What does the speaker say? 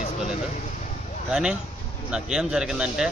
తీసుకోలేదు. కానీ నాకేం జరిగిందంటే.